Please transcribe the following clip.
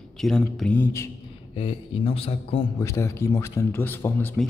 Tirando print e não sabe como, vou estar aqui mostrando duas fórmulas bem